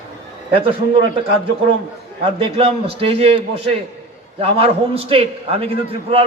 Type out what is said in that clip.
এত সুন্দর একটা কার্যক্রম, আর দেখলাম স্টেজে বসে যে আমার হোম স্টেট, আমি কিন্তু ত্রিপুরার।